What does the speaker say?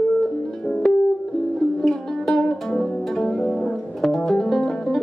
(no speech)